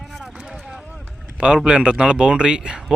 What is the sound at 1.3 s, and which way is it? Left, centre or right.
Speech, centre.